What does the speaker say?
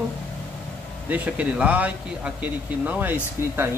Deixa aquele like, aquele que não é inscrito ainda.